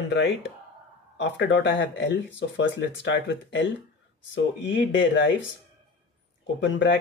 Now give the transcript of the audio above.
Right after dot I have L. So first let's start with L. So E derives open bracket.